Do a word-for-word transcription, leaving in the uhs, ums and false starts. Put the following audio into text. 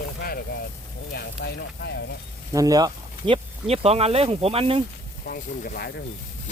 ลงค่ายแล้วก็ของอย่างใส่เนาะค่ายเอาเนาะ นั่นแหล้วเย็บเย็บสองอันเลยของผมอันหนึง ฟังคุณกับหลายเรื่อง